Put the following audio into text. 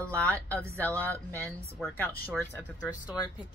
A lot of Zella men's workout shorts at the thrift store. I picked